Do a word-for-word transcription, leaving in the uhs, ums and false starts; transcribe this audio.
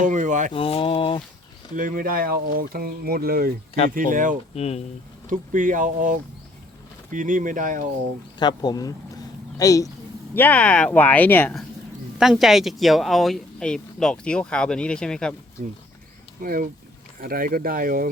ไม่ไหว อ๋อ เลยไม่ได้เอาออกทั้งหมดเลย ครับ ปีที่แล้ว อืม ทุกปีเอาออก ปีนี้ไม่ได้เอาออก ครับผม ไอ้หญ้าหวายเนี่ย ตั้งใจจะเกี่ยวเอาไอ้ดอกสีขาวๆแบบนี้เลยใช่ไหมครับ ไม่เอาอะไรก็ได้วะ